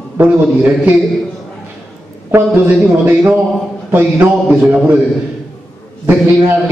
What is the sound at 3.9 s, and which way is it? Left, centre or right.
Speech, right.